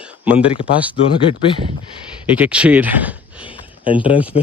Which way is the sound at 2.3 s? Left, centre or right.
Centre.